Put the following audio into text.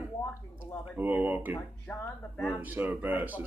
Walking, beloved, walking. John the Baptist.